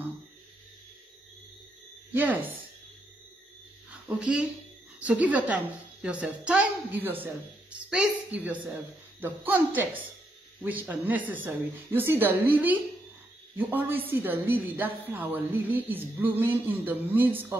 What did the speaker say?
Yes. Okay? So give yourself time, give yourself space, give yourself the context which are necessary. You see the lily? You always see the lily, that flower lily is blooming in the midst of